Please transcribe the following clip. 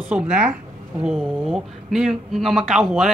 สุ่มนะ โอ้โห นี่มึงเอามาเกาหัวเลย